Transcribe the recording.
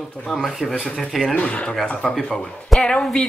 Mamma che se te viene lui sotto casa, fa più paura. Era un video.